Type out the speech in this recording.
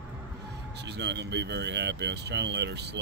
She's not going to be very happy. I was trying to let her sleep.